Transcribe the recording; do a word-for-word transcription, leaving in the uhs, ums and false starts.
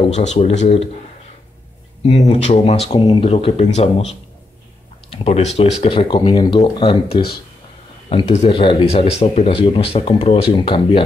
Causa suele ser mucho más común de lo que pensamos. Por esto es que recomiendo antes, antes de realizar esta operación o esta comprobación, cambiar.